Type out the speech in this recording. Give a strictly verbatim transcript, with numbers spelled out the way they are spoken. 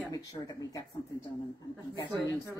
Make sure that we get something done and, and, and get a new